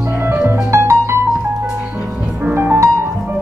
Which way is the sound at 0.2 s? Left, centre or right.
Right.